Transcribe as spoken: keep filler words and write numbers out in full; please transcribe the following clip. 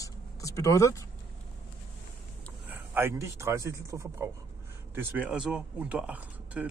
Das bedeutet eigentlich dreißig Liter Verbrauch. Das wäre also unter acht.